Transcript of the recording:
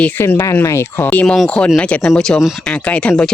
ขึ้นบ้านใหม่ของมงคลนะจ๊ะท่านผู้ชมใกล้ท่านผู้ชม